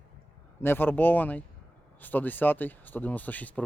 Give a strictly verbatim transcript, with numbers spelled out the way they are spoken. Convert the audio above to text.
Не фарбований, сто десять, сто дев'яносто шість.